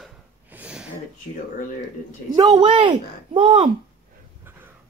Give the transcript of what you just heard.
I had a Cheeto earlier. It didn't taste good. No way! Mom!